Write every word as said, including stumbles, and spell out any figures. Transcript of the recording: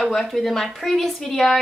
I worked with in my previous video.